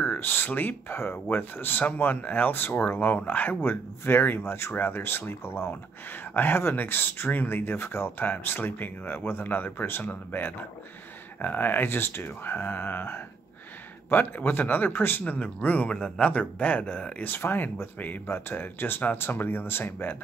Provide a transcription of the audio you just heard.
Sleep with someone else or alone? I would very much rather sleep alone. I have an extremely difficult time sleeping with another person in the bed. I just do. But with another person in the room and another bed is fine with me, but just not somebody in the same bed.